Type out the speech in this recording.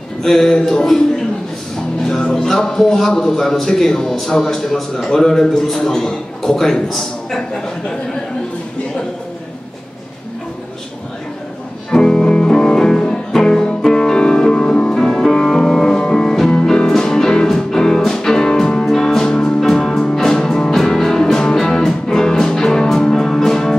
じゃあ脱法ハーブとか世間を騒がしてますが、我々ブルースマンはコカインです。